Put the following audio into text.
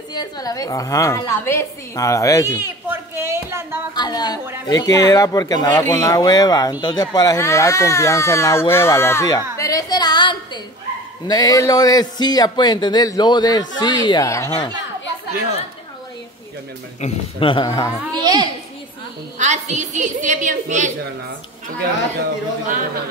Decía eso a la vez. Ajá. A la vez sí. A la vez sí. Sí, porque él andaba con mi mejor amiga. Es que era porque andaba con la hueva. Entonces, para generar confianza en la hueva, lo hacía. Pero eso era antes. No, él lo decía, pues, ¿entendés? Lo decía. Ajá. Dijo. Ya mi hermanito. Fiel. Sí, sí. Ah, sí, sí, sí es bien fiel. No hiciera nada. Porque.